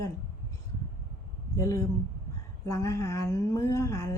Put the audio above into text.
อนๆ อย่าลืม หลังอาหารมื้ออาหาร